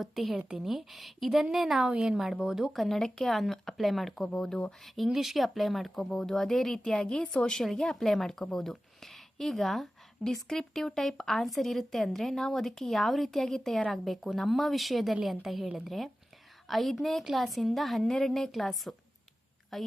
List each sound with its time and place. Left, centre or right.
0.0 s speech: centre
1.9 s speech: centre
2.7 s a woman's voice: centre
5.0 s speech: centre
7.0 s a woman's voice: centre
7.5 s a woman's voice: centre